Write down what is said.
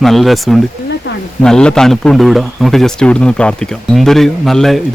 നല്ല രസമുണ്ട്, നല്ല തണുപ്പുണ്ട് ഇവിടെ. നമുക്ക് ജസ്റ്റ് ഇവിടെ നിന്ന് പ്രാർത്ഥിക്കാം. എന്തൊരു നല്ല.